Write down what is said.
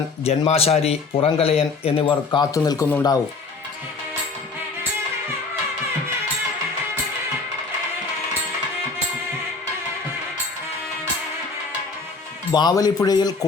ജന്മാശാരി, പുറങ്കലയൻ എന്നിവർ കാത്തുനിൽക്കുന്നുണ്ടാവും. ബാവലിപ്പുഴയിൽ.